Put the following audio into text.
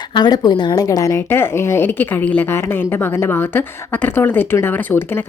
അവിടെ പോയി നാണം കെടാനായിട്ട് എനിക്ക് കഴിയില്ല. കാരണം എന്റെ മകന്റെ ഭാഗത്ത് അത്രത്തോളം തെറ്റുണ്ട്. അവർ ചോദിക്കുന്ന.